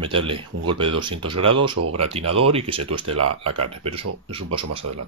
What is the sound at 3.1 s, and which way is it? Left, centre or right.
Speech, right.